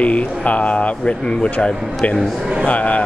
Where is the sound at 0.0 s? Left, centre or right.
Left.